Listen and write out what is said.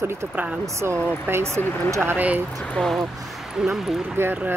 Solito pranzo, penso di mangiare tipo un hamburger.